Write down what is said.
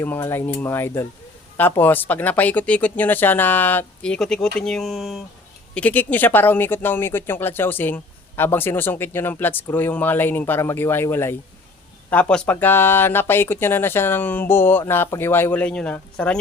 Yung mga lining, mga idol. Tapos, pag napaikot-ikot nyo na siya na iikot-ikutin nyo yung ikikik nyo siya para umikot na umikot yung clutch housing habang sinusungkit nyo ng flat screw yung mga lining para maghiwa-hiwalay. Tapos, pagka napaikot nyo na siya ng buo, na paghiwa-hiwalay nyo na, sara nyo.